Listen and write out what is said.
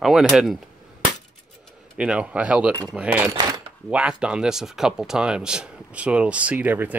I went ahead and, you know, I held it with my hand, whacked on this a couple times so it'll seat everything.